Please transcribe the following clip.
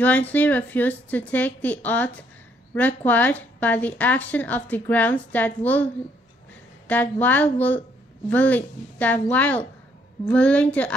Jointly refused to take the oath required by the action of the grounds that while willing to.